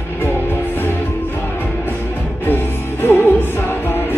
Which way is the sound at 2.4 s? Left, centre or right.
Left.